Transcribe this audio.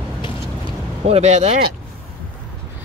What about that?